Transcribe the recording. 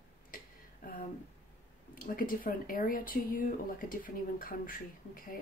Like a different area to you, or like a different even country, okay?